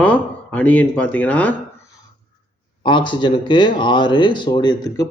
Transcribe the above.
அணு எண் பார்த்தீங்கன்னா ஆக்சிஜனுக்கு 6, சோடியத்துக்கு.